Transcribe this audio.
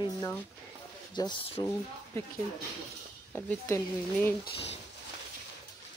Now, just through picking everything we need.